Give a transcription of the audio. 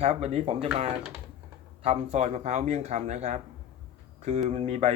ครับวันนี้ผมจะมา ทำซอยมะพร้าวเมี่ยงคำนะครับ คือมันมีใบ